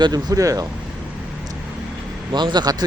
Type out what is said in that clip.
좀 흐려요. 뭐 항상 같은.